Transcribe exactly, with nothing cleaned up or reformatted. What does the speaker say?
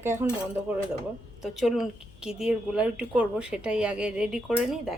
এখন বন্ধ করে দেবো। তো চলুন কী দিয়ে গোলা রুটি করবো সেটাই আগে রেডি করে নিই। দেখ।